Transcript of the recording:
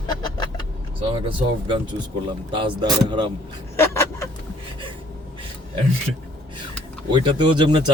So আমি একটা soft গান চুজ করলাম, তাজদার হারাম। And ওইটাতেও যেমন।